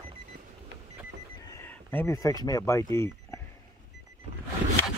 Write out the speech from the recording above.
Maybe fix me a bite to eat.